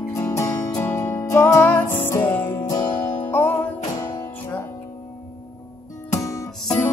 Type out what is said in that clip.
But stay on track.